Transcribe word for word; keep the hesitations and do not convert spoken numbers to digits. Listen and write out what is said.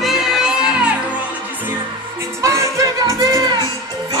Meteorologist here, and today it's gonna be.